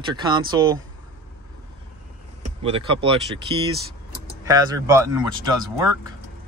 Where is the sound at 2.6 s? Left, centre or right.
Centre.